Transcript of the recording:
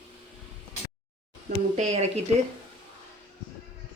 இந்த முட்டையை இறக்கிட்டு.